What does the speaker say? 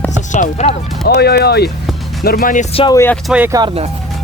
Strzał. Brawo. Oj, oj, oj. Normalnie strzały jak twoje karne.